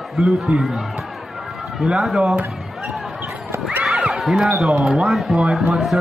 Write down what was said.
Blue team. Hilado. Hilado, 1.1.